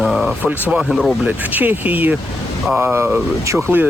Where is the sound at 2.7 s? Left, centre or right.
Right.